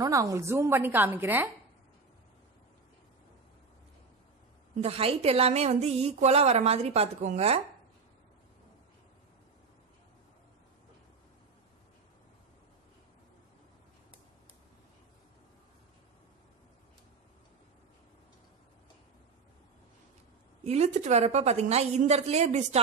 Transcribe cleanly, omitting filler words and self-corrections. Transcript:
நான் உங்களுக்கு ஜூம் பண்ணி காமிக்கிறேன். இந்த ஹைட் எல்லாமே வந்து ஈக்குவலா வர மாதிரி பாத்துக்கோங்க. இழுத்துட்டு வரப்ப பாத்தீங்கன்னா இந்த இடத்துலயே இப்படி ஸ்டாப்.